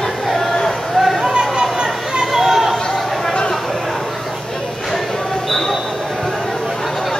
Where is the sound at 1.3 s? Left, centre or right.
Centre.